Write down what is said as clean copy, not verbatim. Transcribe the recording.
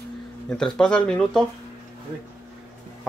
Mientras pasa el minuto.